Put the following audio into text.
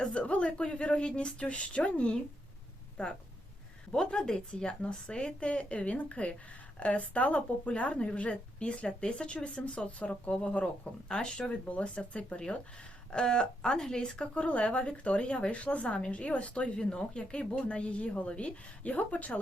З великою вірогідністю, що ні. Так. Бо традиція носити вінки стала популярною вже після 1840 року. А що відбулося в цей період? Англійська королева Вікторія вийшла заміж, і ось той вінок, який був на її голові, його почали.